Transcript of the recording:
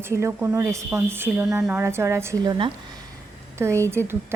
ছিল, কোনো রেসপন্স ছিল না, নড়াচড়া ছিল না। তো এই যে দুধটা।